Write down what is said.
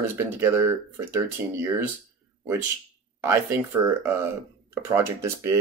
Has been together for 13 years, which I think for a project this big.